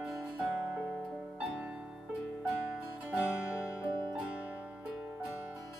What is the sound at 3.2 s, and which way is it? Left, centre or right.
Music, centre.